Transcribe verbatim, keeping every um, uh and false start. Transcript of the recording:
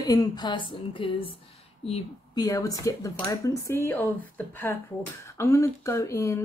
In person, because you be able to get the vibrancy of the purple. I'm gonna go in.